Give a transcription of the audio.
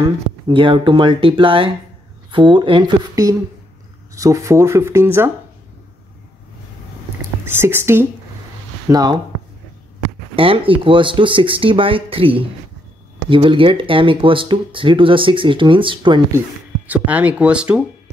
You have to multiply 4 and 15. So 4 15s are 60. Now m equals to 60 by 3. You will get m equals to 3 to the 6, it means 20. So m equals to